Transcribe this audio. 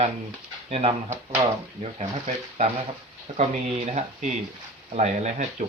แนะนำนะครับ ก็เดี๋ยวแถมให้ไปตามนะครับ แล้วก็มีนะฮะที่อะไรอะไรให้จุก